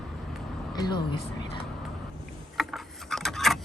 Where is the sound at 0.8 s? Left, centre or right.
Centre.